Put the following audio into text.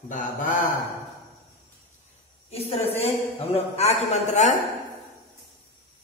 बाबा। इस तरह से हम लोग आ की मात्रा।